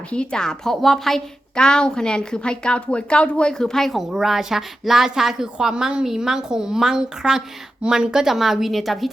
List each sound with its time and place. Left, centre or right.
0.1 s a woman's voice: left; by 1.2 s centre
1.5 s speech: centre
3.9 s a woman's voice: centre